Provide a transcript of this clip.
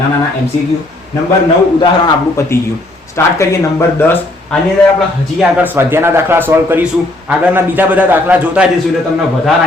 નાના MCQ. Number 9 ઉદાહરણ આપણું પતી ગયું. સ્ટાર્ટ કરીએ નંબર 10. આની અંદર આપણે હજી આગળ સ્વાધ્યાયના દાખલા સોલ્વ કરીશું. આગળના બીજા બધા દાખલા જોતા જઈશું એટલે તમને વધારે.